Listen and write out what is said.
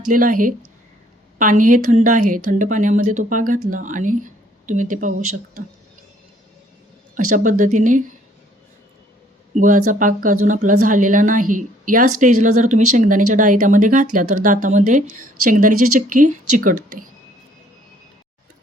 घातलेला आहे. पाणी हे थंड आहे, थंड पाण्यामध्ये तो पाक घातला आणि तुम्ही ते पाहू शकता. अशा पद्धतीने गुळाचा पाक अजून आपला झालेला नाही. या स्टेजला जर तुम्ही शेंगदाण्याच्या डाळी त्यामध्ये घातल्या तर दातामध्ये शेंगदाण्याची चिक्की चिकटते.